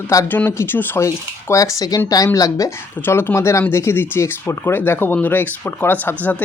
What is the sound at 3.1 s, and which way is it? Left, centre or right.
Speech, left.